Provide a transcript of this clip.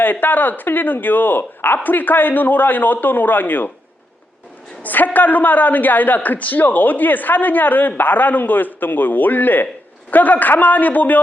따라 틀리는겨. 아프리카에 있는 호랑이는 어떤 호랑이요? 색깔로 말하는 게 아니라 그 지역 어디에 사느냐를 말하는 거였던 거예요, 원래. 그러니까 가만히 보면.